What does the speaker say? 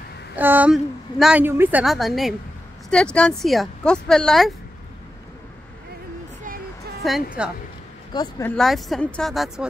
Nine, you missed another name. State Guns here. Gospel Life Center. Gospel Life Center. That's what.